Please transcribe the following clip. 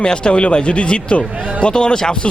ম্যাচটা হইলো ভাই, যদি জিততো কত মানুষ আফসোস।